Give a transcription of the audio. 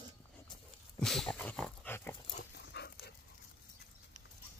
(no speech)